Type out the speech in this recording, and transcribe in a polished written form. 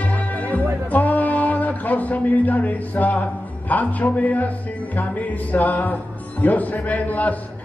Una koza me da riza, Pancho Villa sin kamiza, yo se ven las